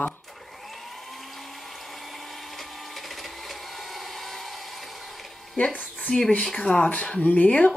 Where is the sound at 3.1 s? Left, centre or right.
Centre.